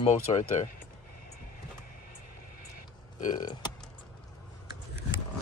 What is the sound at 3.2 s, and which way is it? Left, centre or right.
Speech, centre.